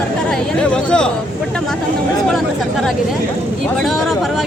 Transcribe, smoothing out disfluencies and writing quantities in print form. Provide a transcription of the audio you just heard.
ಸರ್ಕಾರ ಏನಿದೆ, ಒಂದು ಕೊಟ್ಟ ಮಾತನ್ನು ಉಳಿಸ್ಕೊಳ್ಳುವಂಥ ಸರ್ಕಾರ ಆಗಿದೆ. ಈ ಬಡವರ ಪರವಾಗಿ.